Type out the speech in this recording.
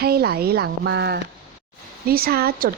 ให้ไหลหลั่งมา ริชาร์ดจด